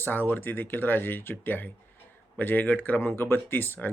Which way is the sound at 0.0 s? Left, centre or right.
Left.